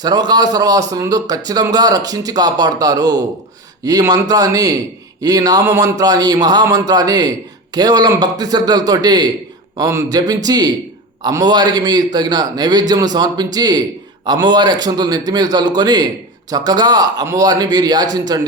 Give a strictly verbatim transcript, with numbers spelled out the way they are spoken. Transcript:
సర్వకాల సర్వాస్తులందు ఖచ్చితంగా రక్షించి కాపాడుతారు. ఈ మంత్రాన్ని, ఈ నామ మంత్రాన్ని, ఈ మహామంత్రాన్ని కేవలం భక్తి శ్రద్ధలతోటి జపించి అమ్మవారికి మీ తగిన నైవేద్యమును సమర్పించి అమ్మవారి అక్షంతలు నెత్తి మీద చల్లుకొని చక్కగా అమ్మవారిని మీరు యాచించండి.